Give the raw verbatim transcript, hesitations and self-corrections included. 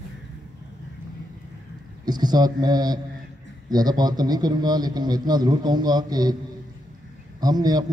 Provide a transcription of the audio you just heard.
इसके साथ मैं ज़्यादा बात तो नहीं करूँगा, लेकिन मैं इतना ज़रूर कहूँगा कि हमने अपने।